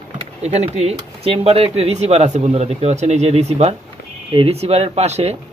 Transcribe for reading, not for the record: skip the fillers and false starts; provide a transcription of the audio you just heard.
এখানে একটি চেম্বারের একটি রিসিভার আছে বন্ধুরা, দেখতে পাচ্ছেন এই যে রিসিভার। এই রিসিভারের পাশে